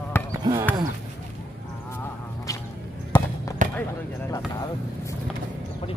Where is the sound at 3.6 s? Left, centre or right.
Right.